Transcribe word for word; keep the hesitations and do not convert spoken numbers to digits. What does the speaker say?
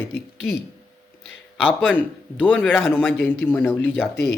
की आपण दोन वेळा हनुमान जयंती मनवली जाते.